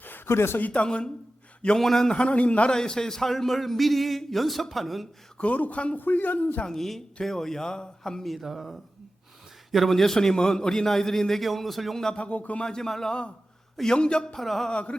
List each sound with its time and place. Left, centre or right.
0.0 s a sound: left
0.6 s speech: left
0.9 s a man's voice: left
1.8 s a man's voice: centre
2.1 s speech: left
2.6 s a man's voice: centre
5.4 s speech: left
6.0 s a man's voice: left
6.7 s a man's voice: centre
8.4 s a man's voice: centre
12.1 s a man's voice: left
12.6 s a man's voice: centre
14.3 s a man's voice: centre
14.7 s a man's voice: left